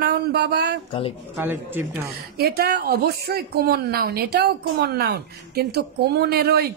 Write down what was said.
Noun বাবা? Collective noun. এটা অবশ্যই কমন নাউন, এটাও কমন নাউন, কিন্তু কমনেরই।